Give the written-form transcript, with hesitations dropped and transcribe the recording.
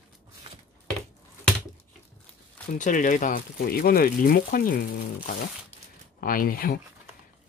본체를 여기다 놔두고, 이거는 리모컨인가요? 아니네요.